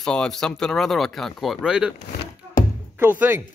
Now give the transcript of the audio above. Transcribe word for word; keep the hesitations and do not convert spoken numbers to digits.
Five something or other. I can't quite read it. Cool thing.